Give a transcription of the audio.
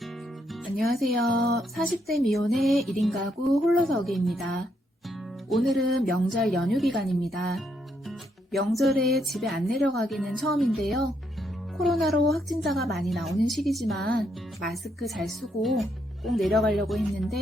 안녕하세요. 40대 미혼의 1인 가구 홀로서기입니다. 오늘은 명절 연휴 기간입니다. 명절에 집에 안 내려가기는 처음인데요. 코로나로 확진자가 많이 나오는 시기지만 마스크 잘 쓰고 꼭 내려가려고 했는데.